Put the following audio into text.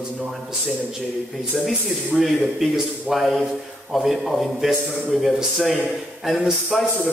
9% of GDP. So this is really the biggest wave of investment we've ever seen. And in the space of a